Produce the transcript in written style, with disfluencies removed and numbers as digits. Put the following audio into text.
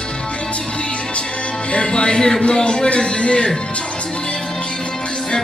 Everybody here, we all winners in here.